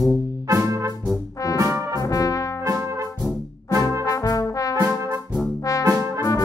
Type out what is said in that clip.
(no speech)